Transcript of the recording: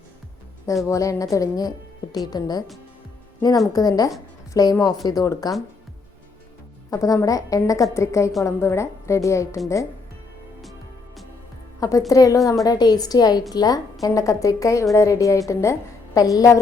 അതുപോലെ എണ്ണ തെളിഞ്ഞ് കിട്ടിയിട്ടുണ്ട്. ഇനി നമുക്കിതിന്റെ ഫ്ലെയിം ഓഫ് ചെയ്ത് കൊടുക്കാം. അപ്പോൾ നമ്മുടെ എണ്ണ കത്രിക്കായ് കുളമ്പ് ഇവിടെ റെഡി ആയിട്ടുണ്ട്. അപ്പോൾ ഇത്രയേ ഉള്ളൂ, നമ്മുടെ ടേസ്റ്റി ആയിട്ടുള്ള എണ്ണ കത്രിക്കായ് ഇവിടെ റെഡി ആയിട്ടുണ്ട്. അപ്പോൾ എല്ലാവരും